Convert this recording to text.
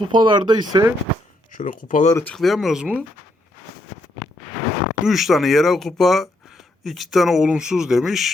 Kupalarda ise şöyle kupaları tıklayamıyoruz mu? 3 tane yerel kupa, 2 tane olumsuz demiş.